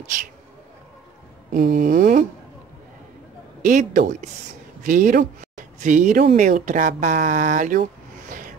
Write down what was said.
1 e 2. Viro meu trabalho.